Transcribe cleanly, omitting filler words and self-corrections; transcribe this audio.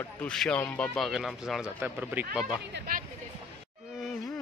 खाटू श्याम बाबा के नाम से जाना जाता है, बर्बरीक बाबा।